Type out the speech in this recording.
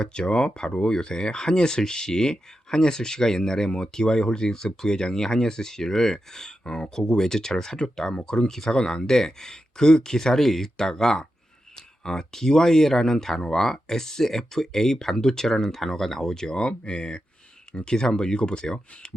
맞죠? 바로 요새 한예슬 씨, 한예슬 씨가 옛날에 뭐 DY 홀딩스 부회장이 한예슬 씨를 고급 외제차를 사줬다, 뭐 그런 기사가 나왔는데 그 기사를 읽다가 DY라는 단어와 SFA 반도체라는 단어가 나오죠. 예. 기사 한번 읽어보세요.